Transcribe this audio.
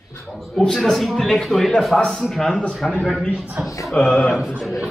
Ob sie das intellektuell erfassen kann, das kann ich euch nicht.